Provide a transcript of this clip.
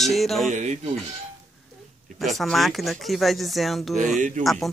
Tiram. Essa máquina aqui vai dizendo a